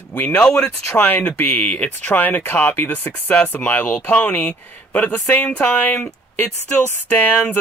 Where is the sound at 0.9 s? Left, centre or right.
Left.